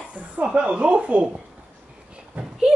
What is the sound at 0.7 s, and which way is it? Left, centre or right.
Speech, right.